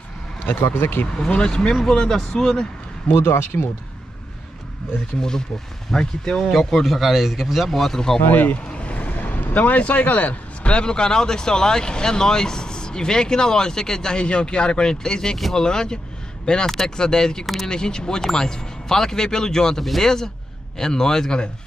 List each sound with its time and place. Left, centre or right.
0.5 s speech: left
1.1 s speech: centre
3.2 s speech: left
5.9 s speech: centre
6.6 s a man's voice: centre
7.7 s speech: centre
8.3 s speech: left
8.6 s vehicle: left
9.1 s vehicle: left
10.7 s speech: centre